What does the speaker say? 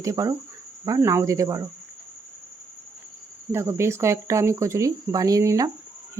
দিতে পারো বা নাও দিতে পারো। দেখো বেশ কয়েকটা আমি কচুরি বানিয়ে নিলাম।